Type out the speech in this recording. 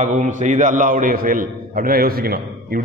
செய்த அல்லாஹ்வுடைய செயல் அப்படின்னா யோசிக்கணும். இப்படி.